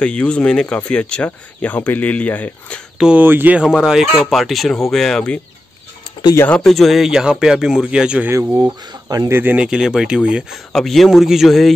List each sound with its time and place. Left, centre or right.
0.0 s speech: centre
3.0 s speech: centre
3.3 s speech: right
3.6 s speech: centre
6.5 s speech: centre
9.3 s speech: right
9.6 s speech: centre
10.7 s speech: centre